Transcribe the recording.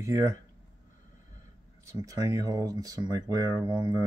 Here, some tiny holes and some like wear along the